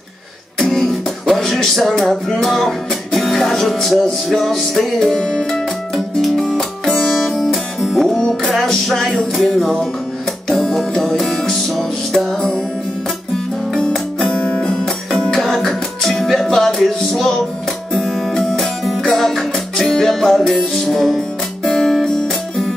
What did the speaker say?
Ты ложишься на дно, и, кажется, звезды украшают венок того, кто их создал. Как тебе повезло, как тебе повезло.